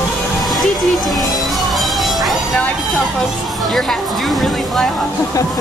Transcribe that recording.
Now I can tell folks your hats do really fly off.